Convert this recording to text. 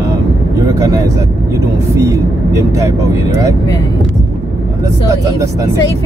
You recognize that you don't feel them type of way, right? Right. And that's understandable. So if